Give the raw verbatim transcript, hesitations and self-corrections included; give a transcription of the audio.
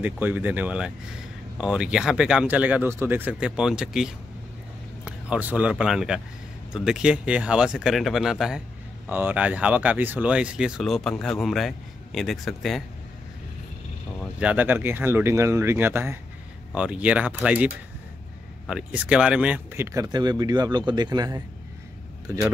कोई भी देने वाला है। और यहाँ पे काम चलेगा दोस्तों, देख सकते हैं पवन चक्की और सोलर प्लांट का। तो देखिए ये हवा से करंट बनाता है और आज हवा काफ़ी स्लो है इसलिए स्लो पंखा घूम रहा है, ये देख सकते हैं। और ज़्यादा करके यहाँ लोडिंग अनलोडिंग आता है। और ये रहा फ्लाई जीप, और इसके बारे में फिट करते हुए वीडियो आप लोग को देखना है तो ज़रूर।